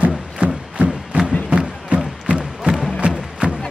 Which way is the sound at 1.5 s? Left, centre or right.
Right.